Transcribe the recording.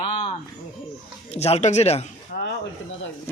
ঝাল টক যেটা। হ্যাঁ, ওইটা মজা।